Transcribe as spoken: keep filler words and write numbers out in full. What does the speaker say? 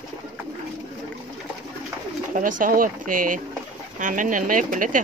خلاص اهوت عملنا المية كلها.